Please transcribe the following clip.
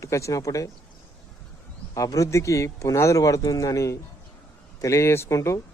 వచ్చినప్పుడే అభివృద్ధికి పునాదులు పడుతుందని తెలియజేసుకుంటూ.